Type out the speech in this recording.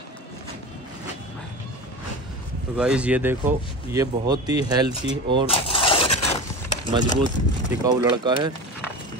तो गाइस ये देखो, ये बहुत ही हेल्थी और मजबूत टिकाऊ लड़का है।